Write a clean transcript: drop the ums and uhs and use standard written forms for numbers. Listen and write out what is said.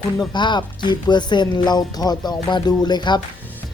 คุณภาพกี่เปอร์เซ็นต์เราถอดออกมาดูเลยครับ